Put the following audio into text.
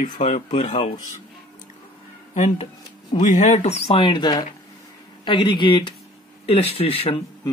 5 per house, and we have to find the aggregate illustration.